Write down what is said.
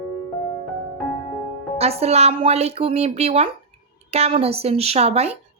আসসালামু আলাইকুম এভরিওয়ান, কেমন আছেন সবাই?